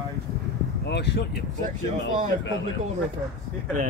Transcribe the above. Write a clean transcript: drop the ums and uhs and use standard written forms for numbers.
Oh, shut your fucking mouth, Section 5, public order offence. Yeah.